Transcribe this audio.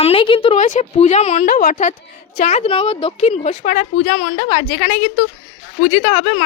সামনেই কিন্তু রয়েছে পূজা মণ্ডপ, অর্থাৎ চাঁদনগর দক্ষিণ ঘোষপাড়ার পূজা মণ্ডপ, আর যেখানে কিন্তু পূজিত হবে মা।